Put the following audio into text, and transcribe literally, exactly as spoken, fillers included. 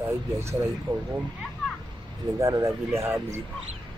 Hii biashara iko ngumu kulingana na vile hali iko.